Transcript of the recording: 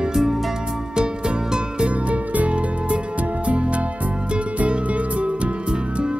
(no speech)